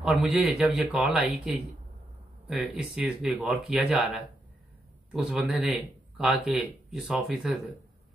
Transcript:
और मुझे जब ये कॉल आई कि इस चीज़ पे गौर किया जा रहा है, तो उस बंदे ने कहा कि ये 100%